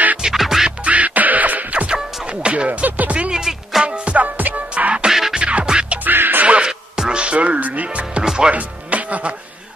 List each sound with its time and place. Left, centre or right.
0.2 s music: centre
0.7 s music: right
2.2 s music: right
3.3 s music: centre
3.8 s music: right
4.4 s music: right
4.7 s music: right
6.0 s music: right
6.4 s music: right
6.7 s music: centre
7.2 s music: right
8.2 s music: centre
8.5 s music: right